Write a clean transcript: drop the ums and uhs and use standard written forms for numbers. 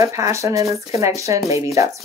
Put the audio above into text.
Of passion in this connection. Maybe that's